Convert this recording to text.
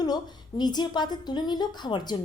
নিজের পাতে তুলে নিল খাওয়ার জন্য।